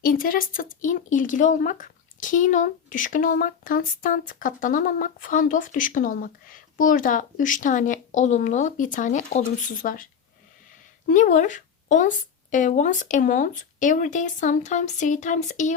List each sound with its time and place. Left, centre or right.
0.0 s speech: left
11.1 s speech: left